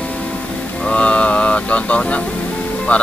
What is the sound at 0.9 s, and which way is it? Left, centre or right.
Speech, left.